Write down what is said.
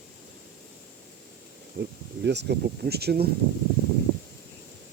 Леска попущена.